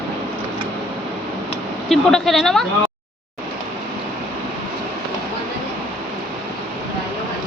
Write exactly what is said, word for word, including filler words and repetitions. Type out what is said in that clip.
তুমি পোটা খেলে না মা?